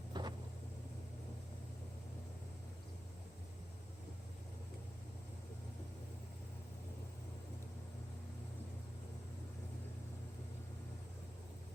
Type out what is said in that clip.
(no speech)